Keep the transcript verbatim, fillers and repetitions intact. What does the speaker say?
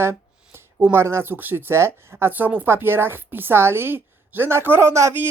Umarł na cukrzycę, a co mu w papierach wpisali? Że na koronawirusa.